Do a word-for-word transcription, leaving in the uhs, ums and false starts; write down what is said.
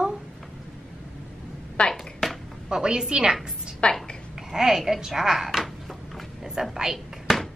Bike. What will you see next? Bike. Okay, good job. It's a bike.